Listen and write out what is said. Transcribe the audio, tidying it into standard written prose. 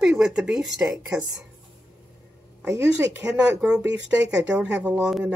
With the beefsteak, because I usually cannot grow beefsteak. I don't have a long enough.